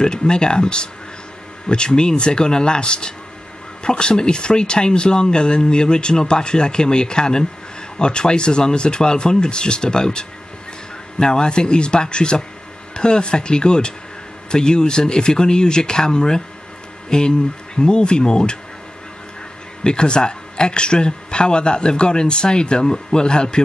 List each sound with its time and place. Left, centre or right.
0.0 s speech: left
19.8 s speech: left